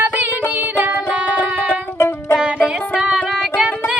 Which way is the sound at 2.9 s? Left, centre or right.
Centre.